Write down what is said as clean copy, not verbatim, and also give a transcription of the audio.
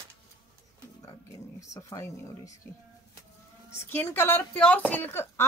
धागे नहीं, सफाई नहीं हो रही इसकी। Skin colour pure silk.